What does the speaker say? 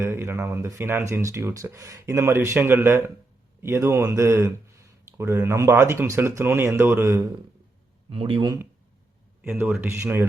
இல்லைனா வந்து finance institutes, இந்த மாதிரி விஷயங்களில் எதுவும் வந்து ஒரு நம்ம ஆதிக்கம் செலுத்தணும்னு எந்த ஒரு முடிவும் எந்த ஒரு டிசிஷனும்.